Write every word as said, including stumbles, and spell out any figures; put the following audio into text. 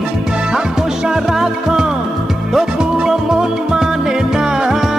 থাকবো সারাক্ষণ, তবুও মন মানে না।